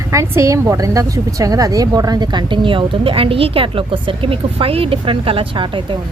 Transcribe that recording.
And same border ఇందాక చూపించాం కదా, అదే బోర్డర్ అనేది కంటిన్యూ అవుతుంది. అండ్ ఈ క్యాట్లాగ్ వచ్చేసరికి మీకు 5 different colour chart అయితే ఉంది.